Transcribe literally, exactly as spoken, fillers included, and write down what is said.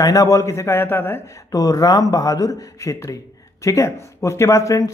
China ball किसे कहा जाता है? तो राम बहादुर क्षेत्री, ठीक है। उसके बाद फ्रेंड्स।